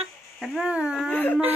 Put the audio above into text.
Rama.